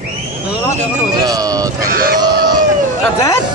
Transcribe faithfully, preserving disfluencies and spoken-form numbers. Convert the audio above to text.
好啦，停咗啦。阿姐。